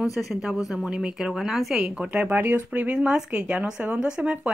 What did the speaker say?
11 centavos de Money Maker o ganancia. Y encontré varios freebies más que ya no sé dónde se me fue.